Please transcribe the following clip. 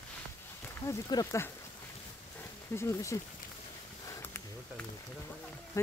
아, 미끄럽다. 조심조심.